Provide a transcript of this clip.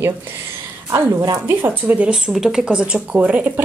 Allora, vi faccio vedere subito che cosa ci occorre e